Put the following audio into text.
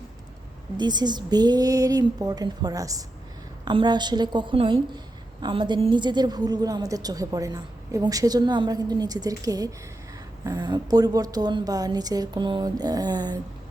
This is very important for us. আমরা আসলে কখনোই আমাদের নিজেদের ভুলগুলো আমাদের চোখে পড়ে না এবং সেজন্য আমরা কিন্তু নিজেদেরকে পরিবর্তন বা নিজের কোনো।